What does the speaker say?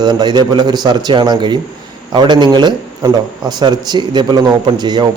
കണ്ടോ, ഇതേപോലെ ഒരു സെർച്ച് കാണാൻ കഴിയും. അവിടെ നിങ്ങൾ കണ്ടോ, ആ സെർച്ച് ഇതേപോലെ ഒന്ന് ഓപ്പൺ ചെയ്യുക.